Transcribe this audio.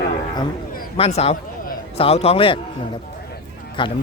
ม่านสาว สาวท้องแรกนะครับ ขาดน้ำ